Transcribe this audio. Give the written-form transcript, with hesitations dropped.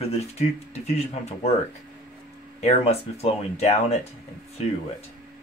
For the diffusion pump to work, air must be flowing down it and through it.